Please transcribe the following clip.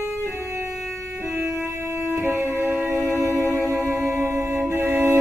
(no speech)